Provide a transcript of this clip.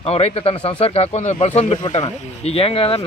ಅವ ರೈತ ತನ್ನ ಸಂಸಾರಕ್ಕೆ ಹಾಕೊಂಡು ಬಳಸೊಂದ್ ಬಿಟ್ಬಿಟ್ಟಾನ. ಈಗ ಹೆಂಗ ಅಂದ್ರೆ.